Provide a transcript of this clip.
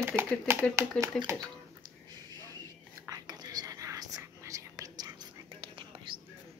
Tıkır tıkır tıkır tıkır. Arkadaşlar ASMR yapacağız. Hadi gelin başlayalım.